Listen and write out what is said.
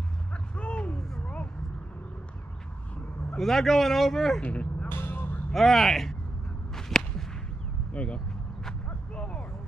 That's two in a row. Was that going over? Mm-hmm. That went over. All right. There we go. That's four.